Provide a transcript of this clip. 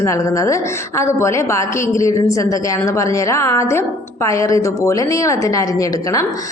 നൽകുന്നത്. അതുപോലെ ബാക്കി ഇൻഗ്രീഡിയൻസ് എന്തൊക്കെയാണെന്ന് പറഞ്ഞുതരാം. ആദ്യം പയർ ഇതുപോലെ നീളത്തിന് അരിഞ്ഞെടുക്കണം.